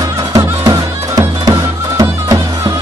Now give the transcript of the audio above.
(no speech)